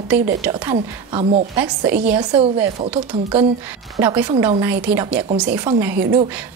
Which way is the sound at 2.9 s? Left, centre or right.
Centre.